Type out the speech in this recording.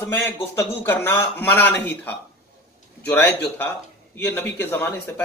में गुफ्तगू करना मना नहीं था। जुरैज जो था ये नबी के जमाने से।